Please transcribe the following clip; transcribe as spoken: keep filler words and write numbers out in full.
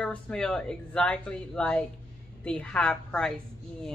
Smell exactly like the high price end.